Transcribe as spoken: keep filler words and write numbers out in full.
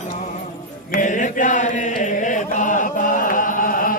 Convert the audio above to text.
मेरे प्यारे बाबा।